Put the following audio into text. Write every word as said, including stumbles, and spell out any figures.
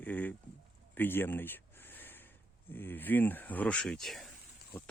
Від'ємний. Він грошить. От.